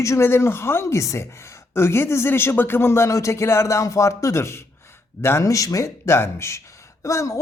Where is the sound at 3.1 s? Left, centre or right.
Left.